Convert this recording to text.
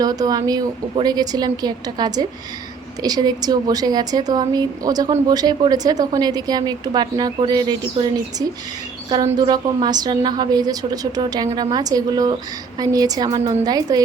তো আমি উপরে গেছিলাম কি একটা কাজে, তো এসে দেখছি ও বসে গেছে। তো ও যখন বসেই পড়েছে তখন এদিকে আমি একটু বাটনা করে রেডি করে নিচ্ছি, কারণ দুরকম মাছ রান্না হবে। এই যে ছোটো ছোটো ট্যাংরা মাছ, এগুলো নিয়েছে আমার নন্দাই। তো।